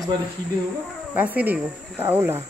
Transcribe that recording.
Ada Cina pula. Bahasa dia. Tahulah.